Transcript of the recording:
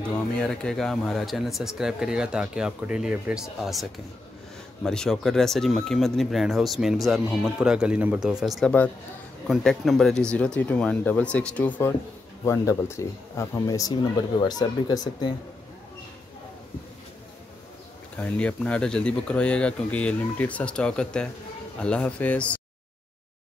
दुआ में याद रखिएगा, हमारा चैनल सब्सक्राइब करिएगा ताकि आपको डेली अपडेट्स आ सकें। हमारी शॉप का एड्रेस है जी मक्की मदनी brand house, main बाज़ार, मोहम्मदपुरा, गली number 2, Faisalabad. Contact number है जी 03216624133। आप हमें इसी नंबर पर व्हाट्सएप भी कर सकते हैं। काइंडली अपना ऑर्डर जल्दी बुक करवाइएगा क्योंकि ये लिमिटेड सा स्टॉक होता है। अल्लाह हाफिज़।